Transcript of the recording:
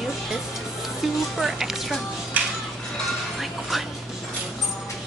Super extra. Like what?